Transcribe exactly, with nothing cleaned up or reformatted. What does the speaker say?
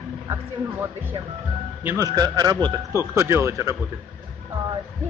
Активном отдыхе. Немножко о работах. Кто, кто делал эти работы?